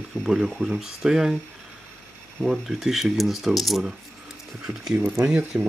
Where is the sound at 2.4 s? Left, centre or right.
Centre.